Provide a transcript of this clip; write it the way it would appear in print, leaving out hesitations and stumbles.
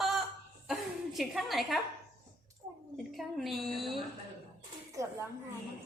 ฉีดข้างไหนครับ ฉีดข้างนี้ เกือบร้องไห้นะ